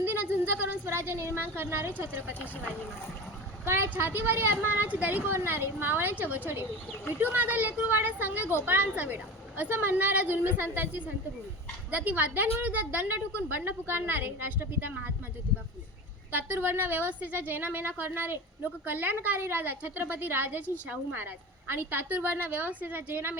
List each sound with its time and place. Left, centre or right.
0.0 s a woman's voice: right
3.7 s a woman's voice: right
16.3 s a woman's voice: right